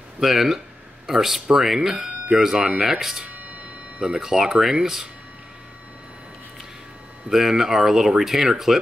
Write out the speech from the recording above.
Then our spring goes on next, then the clock rings, then our little retainer clip.